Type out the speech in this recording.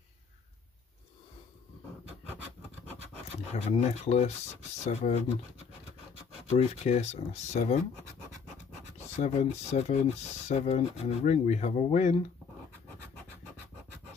We have a necklace, 7, briefcase and a 7. 7, 7, 7 and a ring. We have a win.